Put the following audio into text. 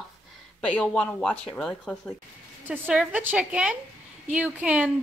But you'll want to watch it really closely. To serve the chicken, you can